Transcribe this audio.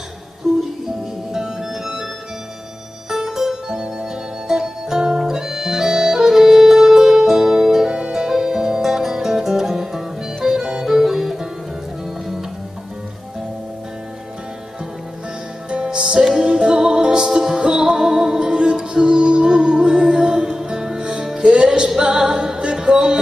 Pure. Sento sto cuore tuo che sbatte come.